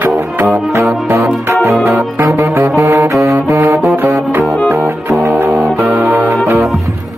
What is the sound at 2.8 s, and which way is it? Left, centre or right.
Music, right.